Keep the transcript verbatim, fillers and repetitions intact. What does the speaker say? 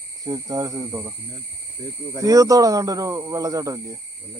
See- താഴെ സീതത്തോട്. പിന്നെ തേക്ക്. സീതത്തോട് കണ്ടൊരു വെള്ളച്ചാട്ടം ഇല്ലേ?